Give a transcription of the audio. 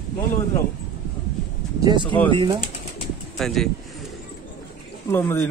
लो, लो, इधर आओ। ये इसकी मदीन है। हाँ जी। लो मदीन।